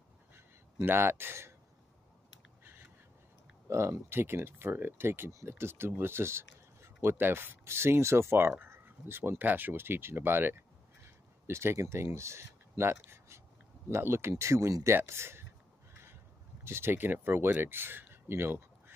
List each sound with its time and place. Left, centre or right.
0.8 s speech: right
3.6 s speech: right
15.9 s a sound: right
16.6 s speech: right